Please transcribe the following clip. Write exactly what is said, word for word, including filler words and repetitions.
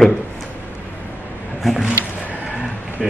Oke.